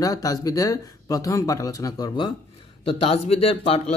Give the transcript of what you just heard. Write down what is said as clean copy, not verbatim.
আমরা তাজবিদের প্রথম পাঠ আলোচনা করব। তো তাজবিদের পাঠ।